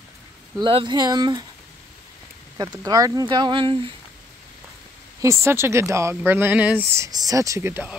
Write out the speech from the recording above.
Love him. Got the garden going. He's such a good dog. Berlin is such a good dog.